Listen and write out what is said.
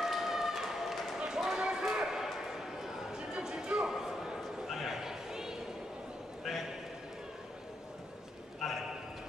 집중, 집중! 아니야. 네. 아래.